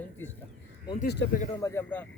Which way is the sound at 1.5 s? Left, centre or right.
Centre.